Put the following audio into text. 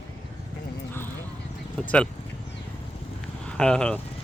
चल, हळूहळू.